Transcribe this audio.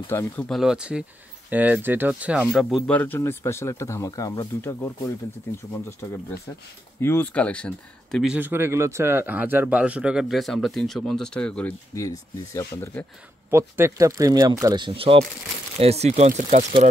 তো আমি খুব ভালো আছি। যেটা হচ্ছে আমরা বুধবারের জন্য স্পেশাল একটা ধামাকা, আমরা দুইটা গড় করে ফেলছি 350 টাকার ড্রেসের হিউজ কালেকশন। তো বিশেষ করে এগুলো হচ্ছে 1000-1200 টাকার ড্রেস, আমরা 350 টাকা করে দিয়ে দিচ্ছি আপনাদেরকে। প্রত্যেকটা প্রিমিয়াম কালেকশন, সব সিকোয়েন্সের কাজ করা।